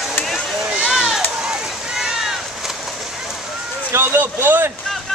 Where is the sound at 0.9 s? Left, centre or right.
Centre.